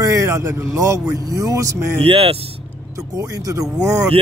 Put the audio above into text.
Pray that the Lord will use me. Yes. To go into the world.